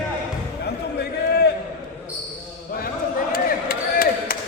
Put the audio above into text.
양쪽 4개. 양쪽 4개.